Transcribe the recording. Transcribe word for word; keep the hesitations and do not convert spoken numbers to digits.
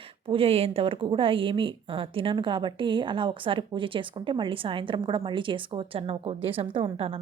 పూజ అయ్యేంత వరకు కూడా ఏమీ తినను కాబట్టి అలా ఒకసారి పూజ చేసుకుంటే మళ్ళీ సాయంత్రం కూడా మళ్ళీ చేసుకోవచ్చు అన్న ఒక ఉద్దేశంతో ఉంటాను.